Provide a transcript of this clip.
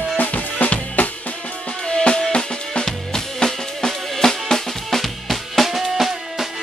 (no speech)